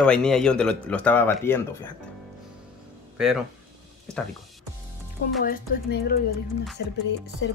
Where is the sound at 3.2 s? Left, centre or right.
Centre.